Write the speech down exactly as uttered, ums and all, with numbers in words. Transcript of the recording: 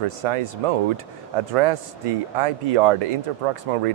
Precise mode, address the I P R, the interproximal.